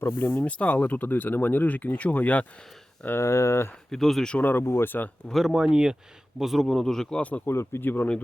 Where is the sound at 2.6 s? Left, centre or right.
Centre.